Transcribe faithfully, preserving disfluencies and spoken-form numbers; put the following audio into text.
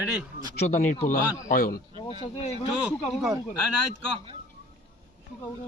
চোদানির পোলা অয়ন।